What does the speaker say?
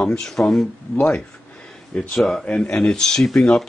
Comes from life. It's and it's seeping up.